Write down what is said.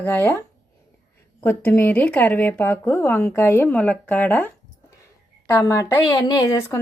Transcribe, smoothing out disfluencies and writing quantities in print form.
కొత్తిమీర, కరివేపాకు, వంకాయ, ములక్కాడ, టమాటా ఇవన్నీ వేసేసుకుందాం.